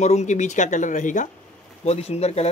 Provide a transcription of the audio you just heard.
Maroon के बीच का colour रहेगा, बहुत ही सुंदर कलर।